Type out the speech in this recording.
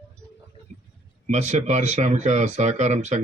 మత్స్య పారిశ్రామిక సహకారం సంఘ.